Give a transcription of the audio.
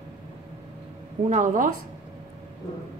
Una o dos.